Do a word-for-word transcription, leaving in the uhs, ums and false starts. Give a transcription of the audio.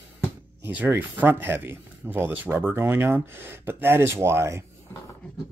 He's very front heavy with all this rubber going on, but that is why.